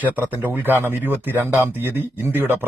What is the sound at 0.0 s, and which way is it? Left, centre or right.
Speech, right.